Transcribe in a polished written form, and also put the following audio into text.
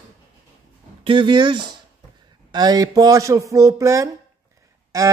Two views, a partial floor plan.